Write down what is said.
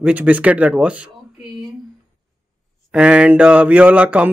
Which biscuit that was. Okay. And Viola come.